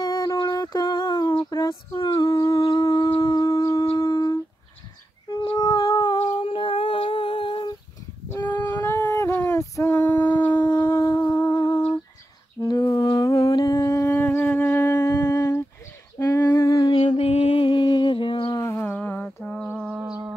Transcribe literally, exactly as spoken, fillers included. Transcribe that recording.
Tău preasfânt. Doamne, nu ne lăsa, du-ne în iubirea Ta.